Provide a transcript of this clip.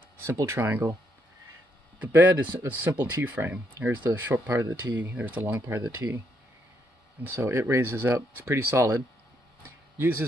Simple triangle. The bed is a simple T-frame. Here's the short part of the T, there's the long part of the T. And so it raises up. It's pretty solid. Uses